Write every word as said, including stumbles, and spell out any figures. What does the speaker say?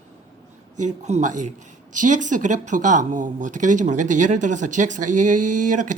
일, 일. GX 그래프가 뭐, 뭐 어떻게 되는지 모르겠는데 예를 들어서 지엑스가 이렇게.